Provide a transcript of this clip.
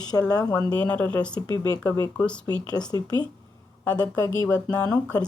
Special ಒಂದೇನಾರ recipe ಬೇಕೇ ಬೇಕು, sweet recipe. ಅದಕ್ಕಾಗಿ ಇವತ್ತು ನಾನು.